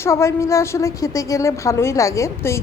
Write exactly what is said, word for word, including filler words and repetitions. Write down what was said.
সবাই মিলে আসলে খেতে গেলে ভালোই লাগে। তো এই।